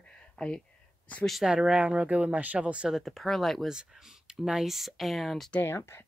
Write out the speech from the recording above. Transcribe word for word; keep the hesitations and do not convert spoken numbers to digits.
I swished that around real good with my shovel so that the perlite was nice and damp.